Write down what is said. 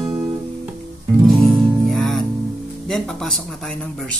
E. Yan. Then, papasok na tayo ng verse.